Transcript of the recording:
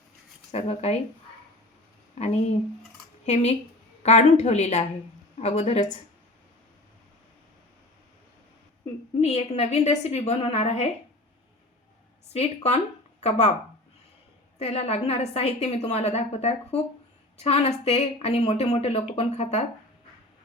सर्व काही. आणि हे मी काढून ठेवलेलं आहे अगोदरच. मी एक नवीन रेसिपी बनवणार आहे, स्वीट कॉर्न कबाब. त्याला लागणारं साहित्य मी तुम्हाला दाखवत आहे. खूप छान असते आणि मोठे मोठे लोक पण खातात.